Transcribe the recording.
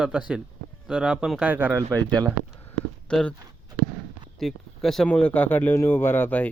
राहत असेल तर आपण काय करायला पाहिजे त्याला? तर ते कशामुळे काकडल्याने उभा राहत आहे?